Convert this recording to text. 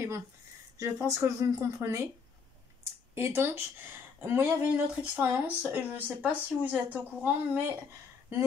Mais bon, je pense que vous me comprenez. Et donc, moi, il y avait une autre expérience, je sais pas si vous êtes au courant, mais.